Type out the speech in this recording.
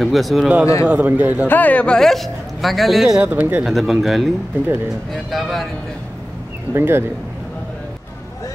يبقى صورة. لا لا، هذا بنغالي. لا. هاي يبقى إيش؟ بنغالي. بنغالي، هذا بنغالي. هذا بنغالي. بنغالي. يا تعبان انت. بنغالي.